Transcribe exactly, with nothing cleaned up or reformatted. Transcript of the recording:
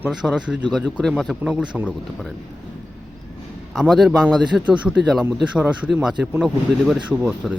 আপনারা সরাসরি যোগাযোগ করে মাছের পোনাগুলো সংগ্রহ করতে পারেন। আমাদের বাংলাদেশের চৌষট্টি জেলার মধ্যে সরাসরি মাছের পোনা হোম ডেলিভারির সুব্যবস্থা রয়েছে।